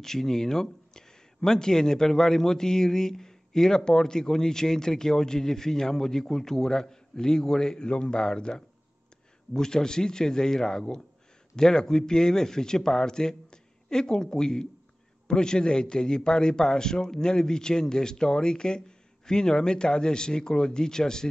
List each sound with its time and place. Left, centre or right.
0.0 s a man's voice: centre